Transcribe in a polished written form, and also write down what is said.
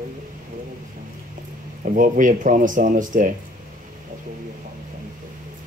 Of what we have promised on this day.